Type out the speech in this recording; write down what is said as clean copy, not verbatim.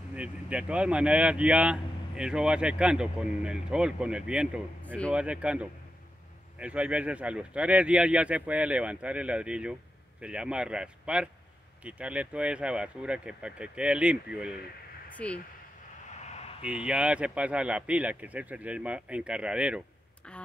De todas maneras ya eso va secando con el sol, con el viento, eso va secando. Eso hay veces a los 3 días ya se puede levantar el ladrillo, se llama raspar, quitarle toda esa basura para que quede limpio. Sí. Y ya se pasa a la pila, que se llama encarradero.